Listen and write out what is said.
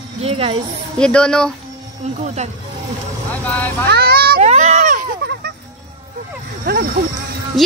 ये गाइस, ये दोनों। उनको उतार।